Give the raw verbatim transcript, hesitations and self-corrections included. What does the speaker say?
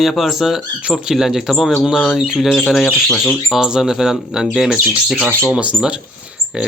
Yaparsa çok kirlenecek taban ve bunlar hani tüylerine falan yapışmasın. Ağızlarına falan yani değmesin, pislik hasta olmasınlar. E,